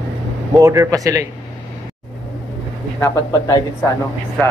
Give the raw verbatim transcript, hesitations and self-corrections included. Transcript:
Mo-order pa sila eh. Napadpad tayo dito sa ano, sa